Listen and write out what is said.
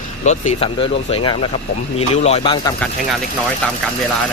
รถสีสันโดยรวมสวยงามนะครับผมมีริ้วรอยบ้างตามการใช้งานเล็กน้อยตามกาลเวลา